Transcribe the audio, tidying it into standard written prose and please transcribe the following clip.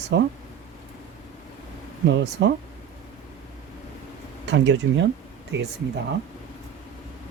넣어서 당겨주면 되겠습니다.